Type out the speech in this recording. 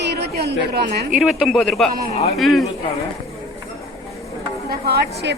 29 ரூபா மேம். 29 ரூபா. ஆமாம் மேம். இந்த ஹார்ட் ஷேப்.